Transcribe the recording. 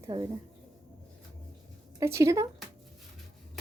হবে না, তা ছিঁড়ে দাও।